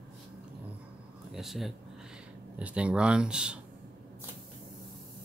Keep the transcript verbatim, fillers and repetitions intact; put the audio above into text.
Like I said, this thing runs.